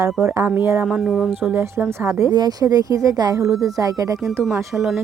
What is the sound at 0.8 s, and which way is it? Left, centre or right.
Speech, centre.